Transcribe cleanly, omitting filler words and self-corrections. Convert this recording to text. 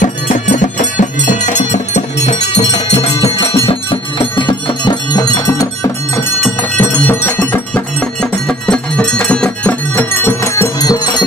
(no speech)